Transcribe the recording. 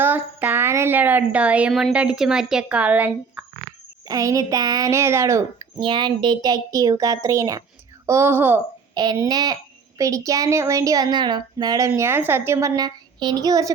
താനല്ലടോ diamond അടിച്ച് മാറ്റിയ കള്ളൻ. അതിന് താനേതാടോ? ഞാൻ ഡിറ്റക്റ്റീവ് കത്രീന. ഓഹോ, എന്നെ പിടിക്കാൻ വേണ്ടി വന്നതാണോ? മാഡം, ഞാൻ സത്യം പറഞ്ഞാൽ എനിക്ക് കുറച്ച്.